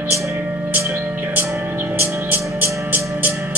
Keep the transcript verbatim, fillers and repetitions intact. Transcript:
Its way, just get out of its way, just run.